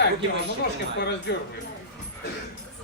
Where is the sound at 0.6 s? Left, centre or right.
Left.